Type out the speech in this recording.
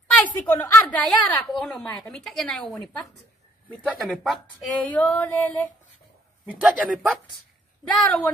Ɓay si kono arda yaara ko ono maayata, mi taƴanay on woni pat. Mi taƴane pat. Eyo lele. Mi taƴane pat. Ndaaro won.